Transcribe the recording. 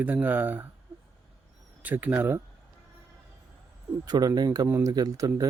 విధంగా చెక్కినారు చూడండి. ఇంకా ముందుకు వెళ్తుంటే.